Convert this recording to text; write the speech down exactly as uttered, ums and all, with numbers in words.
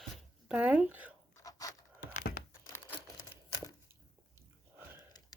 Bank.